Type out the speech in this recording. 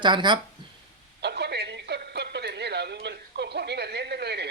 จารย์ครับ ก็เด่นก็เด่นนี่แหละมันก็พวกนี้แหละเน้นได้เลยเนี่ย